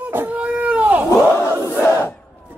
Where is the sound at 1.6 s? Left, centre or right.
Left.